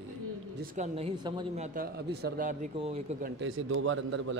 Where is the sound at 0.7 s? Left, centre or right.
Centre.